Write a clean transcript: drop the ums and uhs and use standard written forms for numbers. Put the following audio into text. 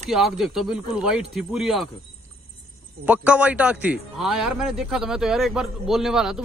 उसकी आंख देखता बिल्कुल व्हाइट थी पूरी आंख। पक्का व्हाइट आंख थी? हाँ यार मैंने देखा था, मैं तो यार एक बार बोलने वाला।